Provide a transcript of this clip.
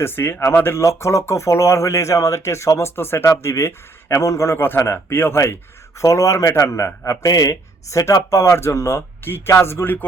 আমাদের লক্ষ লক্ষ ফলোয়ার হইলে যে আমাদেরকে সমস্ত সেট দিবে এমন কোনো কথা না। প্রিয় ভাই, ফলোয়ার ম্যাটার না, আপনি সেট পাওয়ার জন্য কি কাজগুলি।